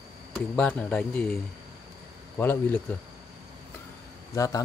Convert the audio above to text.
Tiếng bass này đánh thì quá là uy lực rồi. Ra 8.